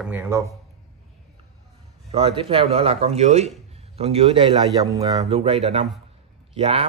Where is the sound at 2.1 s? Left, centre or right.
Centre.